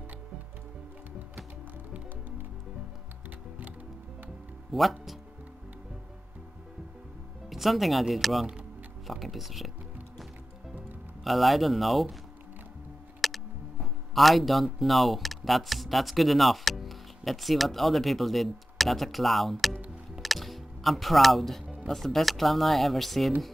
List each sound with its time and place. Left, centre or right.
3.3 s music: right
4.7 s speech: centre
7.4 s speech: centre
11.2 s speech: centre
13.2 s music: centre
14.1 s speech: centre
20.2 s music: centre
21.8 s speech: centre